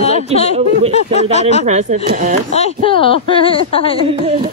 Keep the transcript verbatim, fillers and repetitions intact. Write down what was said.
Like, you know, they're that impressive to us. I know, right?